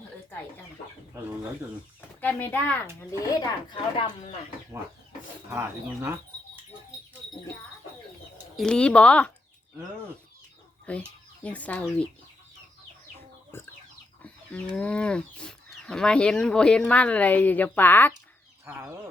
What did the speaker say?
เออไก่กัน อร่อยแล้วจัง ไก่ไม่ด่างอันนี้ด่างขาวดำน่ะ ว่าผ่าที่นู่นนะ อีหลีบอ เออ เฮ้ย ยังซาวิมาเห็นบ่เห็นมันอะไรอย่าปาก ผ่าเออ